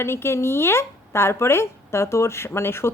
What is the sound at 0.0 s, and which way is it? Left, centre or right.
Speech, left.